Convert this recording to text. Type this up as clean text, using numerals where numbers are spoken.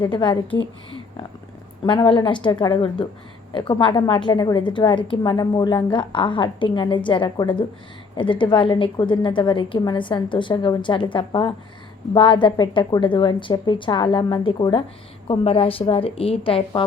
ఎదుటివారికి మన వల్ల నష్టం కలగకూడదు. ఒక మాట మాట్లాడినా కూడా ఎదుటివారికి మన మూలంగా ఆ హర్టింగ్ అనేది జరగకూడదు. ఎదుటి వాళ్ళని కుదిరినంత వరకు మనం సంతోషంగా ఉంచాలి తప్ప బాధ పెట్టకూడదు అని చెప్పి చాలామంది కూడా కుంభరాశి వారు ఈ టైప్ ఆఫ్.